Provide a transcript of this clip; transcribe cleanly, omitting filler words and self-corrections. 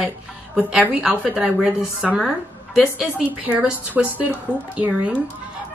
With every outfit that I wear this summer. This is the Paris Twisted Hoop Earring.